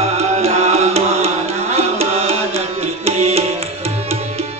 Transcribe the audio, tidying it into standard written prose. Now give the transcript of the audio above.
रामा रामा रटते रटते।